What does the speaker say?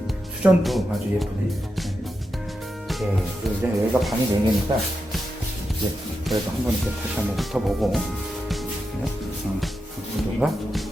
수전도 아주 예쁘네. 예, 그리고 이제 여기가 방이 4개니까 이제 그래도 한번 이렇게 다시 한번 훑어보고, 네? 구조가.